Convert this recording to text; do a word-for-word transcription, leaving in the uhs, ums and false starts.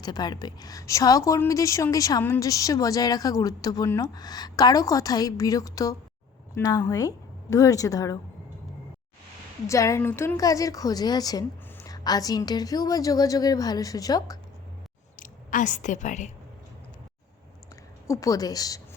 পারবে। সহকর্মীদের সঙ্গে সামঞ্জস্য বজায় রাখা গুরুত্বপূর্ণ। কারো কথায় বিরক্ত না হয়ে ধৈর্য ধরো। যারা নতুন কাজের খোঁজে আছেন, আজ ইন্টারভিউ বা যোগাযোগের ভালো সুযোগ আসতে পারে। উপদেশ।